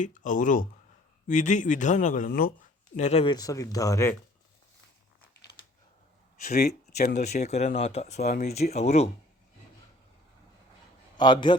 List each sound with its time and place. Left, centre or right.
0.0 s speech: left; by 4.2 s centre
6.9 s speech: left
7.2 s speech: left
11.2 s speech: centre